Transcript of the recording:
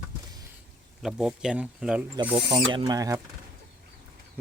ระบบของยันมาครับ